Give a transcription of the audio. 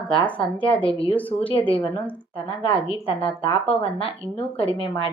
ಆಗ ಸಂಧ್ಯಾದೇವಿಯು ಸೂರ್ಯದೇವನು ತನಗಾಗಿ ತನ್ನ ತಾಪವನ್ನು ಇನ್ನೂ ಕಡಿಮೆ ಮಾಡಿ.